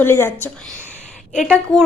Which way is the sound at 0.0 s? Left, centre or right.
Centre.